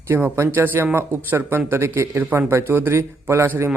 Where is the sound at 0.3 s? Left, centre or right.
Right.